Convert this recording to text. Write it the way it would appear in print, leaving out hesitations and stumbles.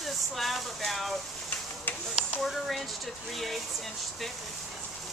A slab about a 1/4 inch to 3/8 inch thick.